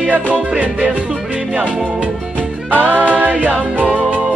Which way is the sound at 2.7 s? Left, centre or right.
Right.